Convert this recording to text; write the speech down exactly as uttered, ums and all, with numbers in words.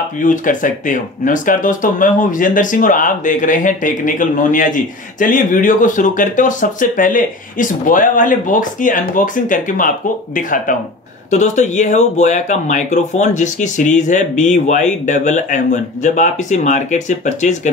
आप यूज कर सकते हो। नमस्कार दोस्तों, मैं हूं विजेंद्र सिंह और आप देख रहे हैं टेक्निकल नोनिया जी। चलिए वीडियो को शुरू करते हैं और सबसे पहले इस बोया वाले बॉक्स की अनबॉक्सिंग करके मैं आपको दिखाता हूं। तो दोस्तों ये है वो बोया का माइक्रोफोन जिसकी सीरीज है B Y double M one. जब आप इसे मार्केट से परचेज कर